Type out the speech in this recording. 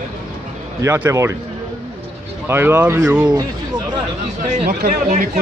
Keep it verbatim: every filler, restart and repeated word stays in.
Ja te volim. I love you. Makar oni koji